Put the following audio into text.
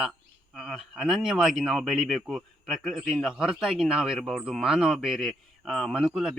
ಅನನ್ಯವಾಗಿ ನಾವು ಬೆಳಿಬೇಕು. ಪ್ರಕೃತಿಯಿಂದ ಹೊರತಾಗಿ ನಾವು ಇರಬಾರ್ದು. ಮಾನವ ಬೇರೆ, ಮನುಕುಲ.